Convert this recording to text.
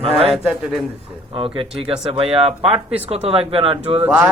হ্যাঁ, চারটে ডিম দিচ্ছে। ওকে, ঠিক আছে ভাইয়া। পার পিস কত রাখবেন আর?